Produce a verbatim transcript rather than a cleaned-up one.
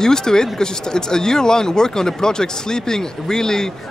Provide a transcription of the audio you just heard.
Used to it because it's a year long working on the project, sleeping really.